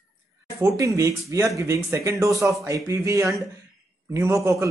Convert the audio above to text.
At 14 weeks, we are giving second dose of IPV and pneumococcal